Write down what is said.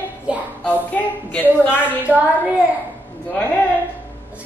Yeah. Okay, get started. Start it. Go ahead.